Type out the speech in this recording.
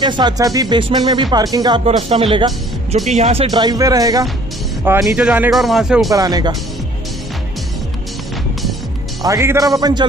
के साथ साथ ही बेसमेंट में भी पार्किंग का आपको रास्ता मिलेगा, जो कि यहाँ से ड्राइववे रहेगा नीचे जाने का और वहाँ से ऊपर आने का। आगे की तरफ अपन चलते।